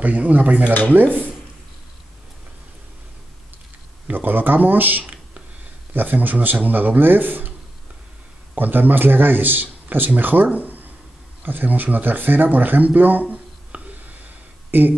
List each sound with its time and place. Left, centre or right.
0.0 s speech: right
0.9 s speech: right
4.1 s speech: right
8.5 s speech: right
10.5 s a sound: right
11.4 s speech: right
14.7 s speech: right